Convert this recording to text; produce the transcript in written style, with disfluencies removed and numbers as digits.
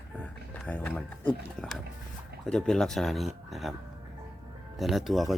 ท้ายของมันอึ๊บนะครับ ก็จะเป็นลักษณะนี้นะครับ แต่ละตัวก็